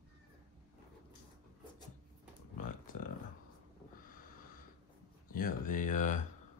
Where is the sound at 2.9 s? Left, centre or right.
Left.